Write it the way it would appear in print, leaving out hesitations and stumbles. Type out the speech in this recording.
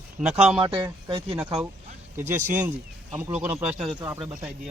નખાવા માટે કઈથી નખાવું કે જે સીએનજી, અમુક લોકોનો પ્રશ્ન છે, તો આપણે બતાવી દઈએ.